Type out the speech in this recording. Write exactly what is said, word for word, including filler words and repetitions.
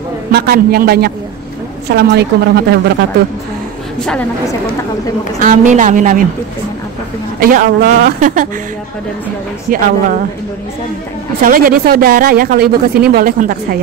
Makan yang banyak. Assalamualaikum warahmatullahi wabarakatuh. Insya Allah nanti saya kontak kalau saya mau ke sini. Amin, amin, amin. Nanti pengen apa, pengen apa. Ya Allah. Boleh apa dari Sulawesi. Ya Allah. Dari Indonesia mintanya. Insya Allah jadi saudara ya, kalau ibu kesini boleh kontak saya.